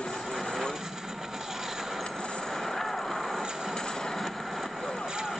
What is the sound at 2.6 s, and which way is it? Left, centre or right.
Vehicle, centre.